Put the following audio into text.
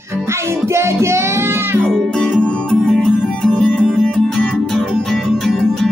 I ain't dead yet.